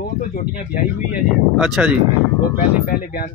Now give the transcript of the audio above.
दो तो झोटियाँ ब्याई हुई है जी। अच्छा जी। वो पहले पहले ब्यान।